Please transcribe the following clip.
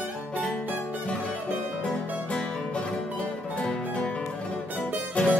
(no speech)